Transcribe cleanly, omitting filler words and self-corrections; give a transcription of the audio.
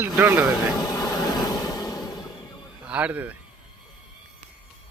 Drone అది ఆడుతుంది.